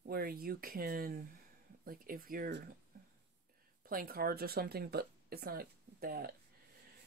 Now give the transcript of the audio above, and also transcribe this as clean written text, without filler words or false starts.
where you can, like, if you're playing cards or something, but it's not that.